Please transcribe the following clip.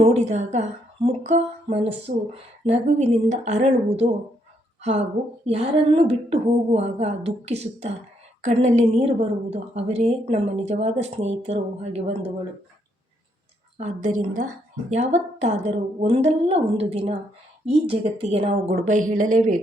ನೋಡಿದಾಗ ಮುಖ ಮನಸ್ಸು ನಗುವಿನಿಂದ ಅರಳುವುದೋ ಹಾಗೂ ಯಾರನ್ನು ಬಿಟ್ಟು ಹೋಗುವಾಗ ದುಃಖಿಸುತ್ತಾ ಕಣ್ಣಲ್ಲಿ ನೀರು ಬರುವುದೋ ಅವರೇ ನಮ್ಮ ನಿಜವಾದ ಸ್ನೇಹಿತರು ಹಾಗೆ ಬಂಧುಗಳು. ಆದ್ದರಿಂದ ಯಾವತ್ತಾದರೂ ಒಂದಲ್ಲ ಒಂದು ದಿನ ಈ ಜಗತ್ತಿಗೆ ನಾವು ಗುಡ್ ಬೈ ಹೇಳಲೇಬೇಕು.